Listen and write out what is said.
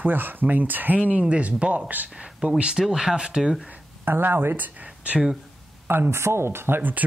We're maintaining this box, but we still have to allow it to unfold, like to